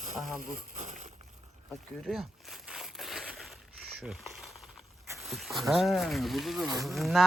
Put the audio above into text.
Aha bu. Bak görüyor musun? Şu. He, burada da var.